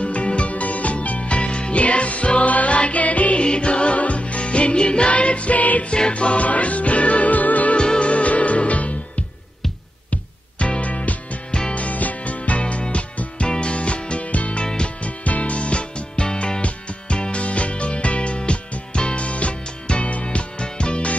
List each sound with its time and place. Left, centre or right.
0.0 s music: left
3.4 s music: left
5.9 s music: left
7.7 s music: left
10.6 s music: left
14.6 s music: left
15.0 s music: left